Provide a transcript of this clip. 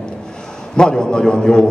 Nagyon-nagyon jó.